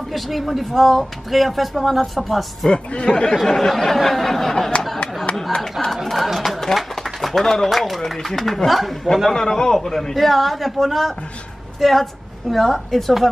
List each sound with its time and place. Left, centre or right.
0.1 s speech: centre
2.7 s a man's voice: left
3.4 s speech: centre
5.3 s a sound: left
6.0 s a sound: centre
7.4 s a man's voice: centre
7.7 s speech: centre